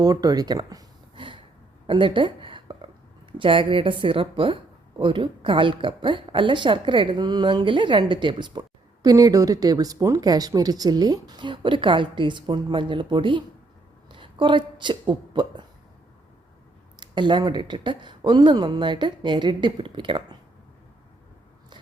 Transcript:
ഒഴിക്കണം. എന്നിട്ട് ജാഗരിയുടെ സിറപ്പ് ഒരു 1/4 കപ്പ്, അല്ല ശർക്കര ഇടുന്നെങ്കിൽ 2 ടേബിൾ സ്പൂൺ. പിന്നീട് 1 table spoon Kashmiri chilli, ഒരു 1/4 ടീസ്പൂൺ മഞ്ഞൾപ്പൊടി, കുറച്ച് ഉപ്പ് എല്ലാം കൂടി ഇട്ടിട്ട് ഒന്ന് നന്നായിട്ട് ഞെരടി പിടിപ്പിക്കണം.